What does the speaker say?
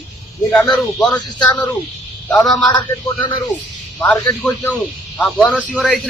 మీకు అన్నారు బోనస్ ఇస్తా అన్నారు, దాదా మార్కెట్ కొట్టన్నారు, మార్కెట్కి వచ్చినాము. ఆ బోనస్ ఎవరైతే.